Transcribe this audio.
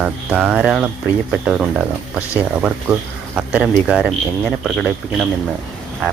ധാരാളം പ്രിയപ്പെട്ടവരുണ്ടാകാം. പക്ഷേ അവർക്ക് അത്തരം വികാരം എങ്ങനെ പ്രകടിപ്പിക്കണമെന്ന്.